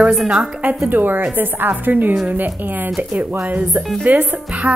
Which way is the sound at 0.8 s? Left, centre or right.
Right.